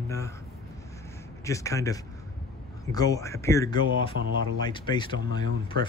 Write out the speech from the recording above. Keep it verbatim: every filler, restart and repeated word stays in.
Uh, just kind of go appear to go off on a lot of lights based on my own preference.